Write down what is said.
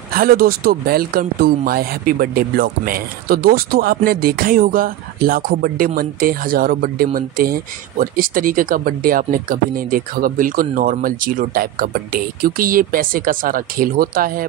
Hello दोस्तों, welcome to my happy birthday blog में। तो दोस्तों आपने देखा ही होगा, लाखों बर्थडे मनते हैं, हज़ारों बर्थडे मनते हैं और इस तरीके का बर्थडे आपने कभी नहीं देखा होगा। बिल्कुल normal zero type का बर्थडे, क्योंकि ये पैसे का सारा खेल होता है।